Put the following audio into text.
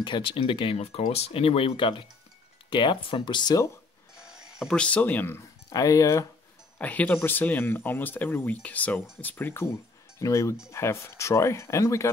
Catch in the game, of course. Anyway, we got Gab from Brazil, a Brazilian. I hit a Brazilian almost every week, so it's pretty cool. Anyway, we have Troy, and we got